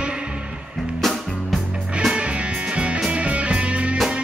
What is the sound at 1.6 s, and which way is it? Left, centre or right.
Music, right.